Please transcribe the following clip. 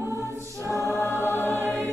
Shine.